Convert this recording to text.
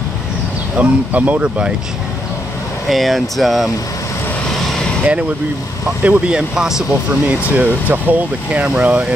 a motorbike, and it would be impossible for me to hold a camera.